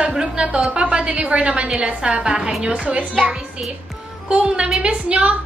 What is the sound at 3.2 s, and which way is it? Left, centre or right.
A woman's voice, centre.